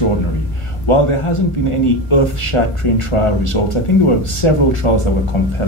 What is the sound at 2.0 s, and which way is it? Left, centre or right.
Speech, left.